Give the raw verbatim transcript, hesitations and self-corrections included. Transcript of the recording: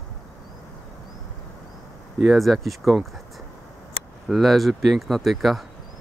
Jest jakiś konkret. Leży piękna tyka.